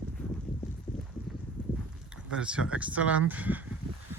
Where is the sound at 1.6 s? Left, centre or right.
Centre.